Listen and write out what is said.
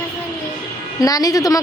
নানি তো তোমাকে।